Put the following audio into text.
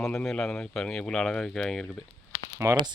சம்மந்தமே இல்லாத மாதிரி பாருங்கள், எவ்வளோ அழகாக இருக்குது. மரம்.